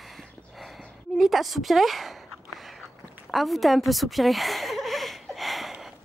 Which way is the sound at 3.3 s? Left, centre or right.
Centre.